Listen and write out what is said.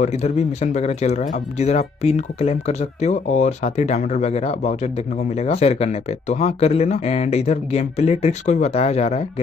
और इधर भी मिशन वगैरह चल रहा है, अब जिधर आप पिन को क्लेम कर सकते हो और साथ ही डायमंड वगैरह वाउचर देखने को मिलेगा शेयर करने पे, तो हाँ कर लेना। एंड इधर game play tricks को भी बताया जा रहा है।